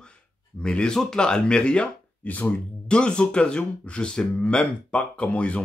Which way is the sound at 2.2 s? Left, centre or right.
Left.